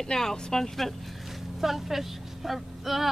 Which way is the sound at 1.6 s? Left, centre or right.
Centre.